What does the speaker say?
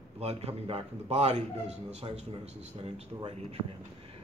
Blood coming back from the body goes into the sinus venosus, then into the right atrium.